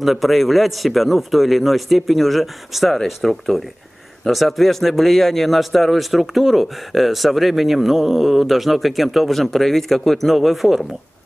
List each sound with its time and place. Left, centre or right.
0.0 s speech: centre